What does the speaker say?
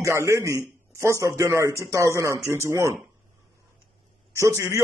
Lẹ́ni 1st of January 2021, ṣó ti rí?